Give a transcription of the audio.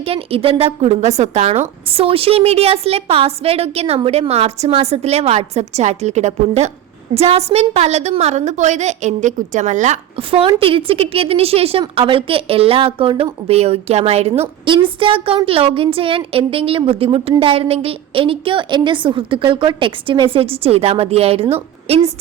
ഇതെന്താ കുടുംബ സ്വത്താണോ? സോഷ്യൽ മീഡിയാസിലെ പാസ്വേഡൊക്കെ നമ്മുടെ മാർച്ച് മാസത്തിലെ വാട്സപ്പ് ചാറ്റിൽ കിടപ്പുണ്ട്. ജാസ്മിൻ പലതും മറന്നുപോയത് എന്റെ കുറ്റമല്ല. ഫോൺ തിരിച്ചു കിട്ടിയതിനു ശേഷം അവൾക്ക് എല്ലാ അക്കൗണ്ടും ഉപയോഗിക്കാമായിരുന്നു. Insta account login ചെയ്യാൻ എന്തെങ്കിലും ബുദ്ധിമുട്ടുണ്ടായിരുന്നെങ്കിൽ എനിക്കോ എന്റെ സുഹൃത്തുക്കൾക്കോ ടെക്സ്റ്റ് മെസ്സേജ് ചെയ്താൽ മതിയായിരുന്നു. ഇൻസ്റ്റ.